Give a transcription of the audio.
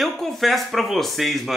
Eu confesso pra vocês, mano,